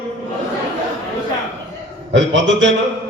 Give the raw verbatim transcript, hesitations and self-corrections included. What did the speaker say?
అది పద్ధతేనా?